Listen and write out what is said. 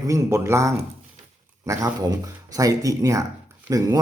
วิ่งบนล่าง นะครับผมสถิติเนี่ยหนึ่งงวด